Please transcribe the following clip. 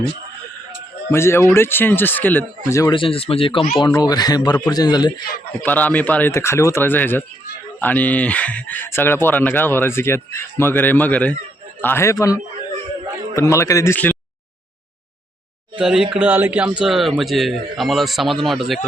म्हणजे एवढे चेंजेस केलेत, म्हणजे एवढे चेंजेस, म्हणजे कंपाऊंड वगैरे भरपूर चेंज झाले. पार आम्ही पार इथं खाली उतरायचं ह्याच्यात आणि सगळ्या पोरांना घाबरायचं की यात मगर आहे, मगर आहे आहे, पण पण मला कधी दिसली. तर इकडं आलं की आमचं म्हणजे आम्हाला समाधान वाटायचं इकडं.